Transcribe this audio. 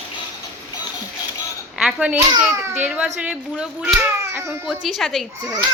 এখন এই যে 1.5 বছরের বুড়ো বুড়ি, এখন কচি সাজা ইচ্ছে হয়েছে।